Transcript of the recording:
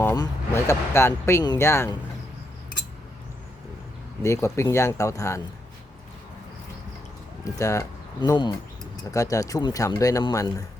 อมเหมือนกับการปิ้งย่าง ดีกว่าปิ้งย่างเตาถ่าน มันจะนุ่มแล้วก็จะชุ่มฉ่ำด้วยน้ำมัน